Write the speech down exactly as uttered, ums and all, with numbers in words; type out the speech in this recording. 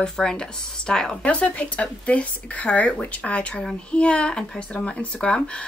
Boyfriend style. I also picked up this coat, which I tried on here and posted on my Instagram.